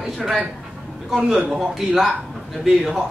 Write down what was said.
Israel. Cái con người của họ kỳ lạ, tại vì họ.